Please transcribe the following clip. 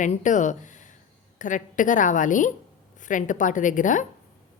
Front కరెక్ట్గా రావాలి front part దగ్గర.